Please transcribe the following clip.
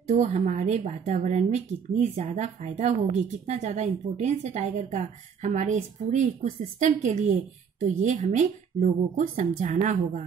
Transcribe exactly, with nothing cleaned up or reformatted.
तो हमारे वातावरण में कितनी ज़्यादा फ़ायदा होगी, कितना ज़्यादा इम्पोर्टेंस है टाइगर का हमारे इस पूरे इकोसिस्टम के लिए। तो ये हमें लोगों को समझाना होगा।